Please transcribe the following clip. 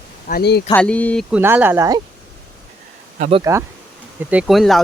आणि खाली कुणाल आलाय. हा बघा, इथे कोण लाव.